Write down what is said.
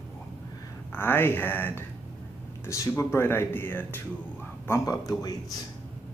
I had the super bright idea to bump up the weights.